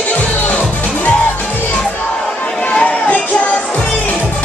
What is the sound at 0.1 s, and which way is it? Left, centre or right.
Music, left.